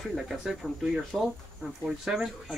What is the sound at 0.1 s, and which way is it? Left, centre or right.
Speech, centre.